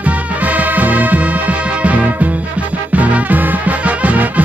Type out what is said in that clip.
(no speech)